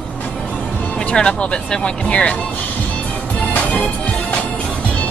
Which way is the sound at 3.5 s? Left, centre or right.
Left.